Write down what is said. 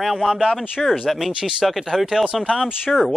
Around while I'm diving? Sure. Does that mean she's stuck at the hotel sometimes? Sure.